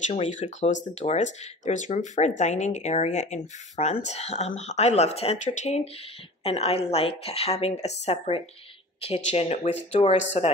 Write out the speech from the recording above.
Where you could close the doors. There's room for a dining area in front. I love to entertain, and I like having a separate kitchen with doors so that